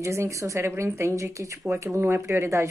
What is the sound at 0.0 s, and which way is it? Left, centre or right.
A woman's voice, right.